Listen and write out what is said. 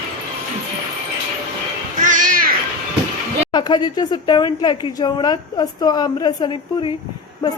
आखाजीच्या सुट्ट्या म्हटल्या की जेवणात असतो आमरस आणि पुरी. मस्त.